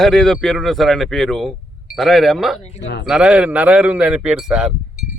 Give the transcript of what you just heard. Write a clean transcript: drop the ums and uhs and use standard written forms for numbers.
ఏదో పేరున్నది సార్, ఆయన పేరు నరహరి అమ్మ, నరహరి ఉంది ఆయన పేరు సార్.